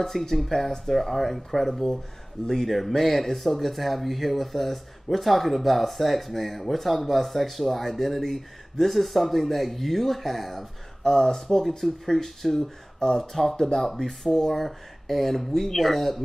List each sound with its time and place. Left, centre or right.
0.0 s speech: centre
11.1 s speech: left
11.4 s speech: centre
13.4 s speech: centre